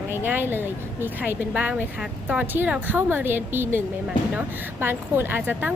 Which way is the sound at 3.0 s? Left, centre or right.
Right.